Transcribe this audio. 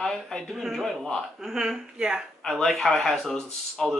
I do enjoy it a lot. Yeah. I like how it has all those